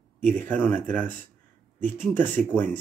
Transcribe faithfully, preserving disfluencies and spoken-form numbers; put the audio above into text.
Y dejaron atrás distintas secuencias.